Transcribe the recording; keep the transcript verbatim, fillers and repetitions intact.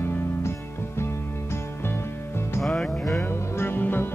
I can't remember.